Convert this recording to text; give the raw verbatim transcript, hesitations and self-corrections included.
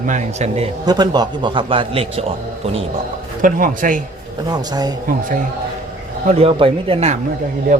มาจังซั่นเด้ เพื่อเพิ่นบอกอยู่บอกครับว่าเลขจะออกตัวนี้บอก เพิ่นห้องใส่ เพิ่นห้องใส่ ห้องใส่เฮาเลี้ยวไปมีแต่น้ำเนาะเจ้าสิเลี้ยว